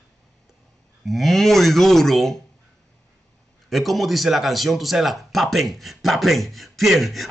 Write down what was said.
Muy duro. Es como dice la canción, tú sabes, la papen, papen, pien.